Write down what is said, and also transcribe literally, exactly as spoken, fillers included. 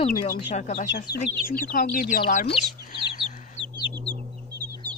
Olmuyormuş arkadaşlar. Sürekli çünkü kavga ediyorlarmış.